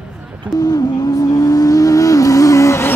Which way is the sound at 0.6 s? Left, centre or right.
Left.